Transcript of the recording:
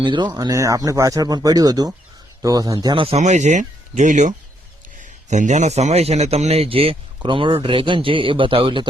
મિત્રો, અને આપણી પાછળ પણ પડ્યું હતું. તો સંધ્યાનો સમય છે, જોઈ લો, સંધ્યાનો સમય છે અને તમને જે કોમોડો ડ્રેગન છે એ બતાવ્યું એટલે.